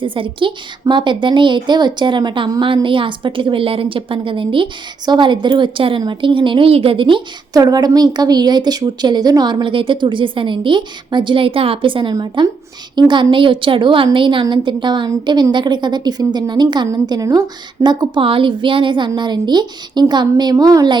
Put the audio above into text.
వచ్చేసరికి మా పెద్దన్నయ్య అయితే వచ్చారనమాట. అమ్మ అన్నయ్య హాస్పిటల్కి వెళ్ళారని చెప్పాను కదండి. సో వాళ్ళిద్దరూ వచ్చారనమాట. ఇంకా నేను ఈ గదిని తుడవడం ఇంకా వీడియో అయితే షూట్ చేయలేదు, నార్మల్గా అయితే తుడిచేసానండి. మధ్యలో అయితే ఆపేసాను అనమాట. ఇంకా అన్నయ్య వచ్చాడు. అన్నయ్య నా అన్నం తింటావా అంటే ఇందాకడే కదా టిఫిన్ తిన్నాను, ఇంకా అన్నం తినను, నాకు పాలు ఇవ్వి అనేసి అన్నారండి. ఇంకా అమ్మేమో.